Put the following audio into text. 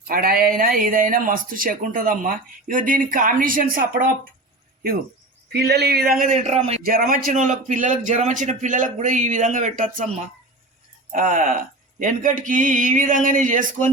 కడాయి అయినా ఇదైనా మస్తు చెక్కుంటుందమ్మా. ఇగో దీనికి కాంబినేషన్ సప్పడప్. ఇగో పిల్లలు ఈ విధంగా తింటారమ్మా. జ్వరం వచ్చిన వాళ్ళకు, పిల్లలకు జ్వరం వచ్చిన పిల్లలకు కూడా ఈ విధంగా పెట్టచ్చమ్మా. వెనకటికి ఈ విధంగానే చేసుకొని.